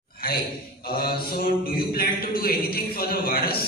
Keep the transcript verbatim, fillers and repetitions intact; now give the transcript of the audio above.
Hi. Uh, so do you plan to do anything for the Varas?